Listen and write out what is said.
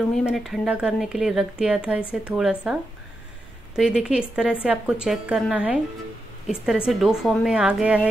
मैंने ठंडा करने के लिए रख दिया था इसे थोड़ा सा। तो ये देखिए इस तरह से आपको चेक करना है, इस तरह से डो फॉर्म में आ गया है।